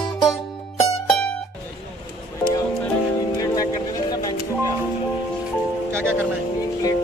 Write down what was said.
क्या क्या करना है?